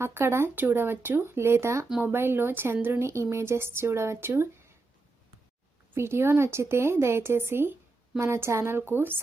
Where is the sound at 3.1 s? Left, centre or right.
Right.